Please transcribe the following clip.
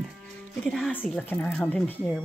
Look at Ozzy looking around in here.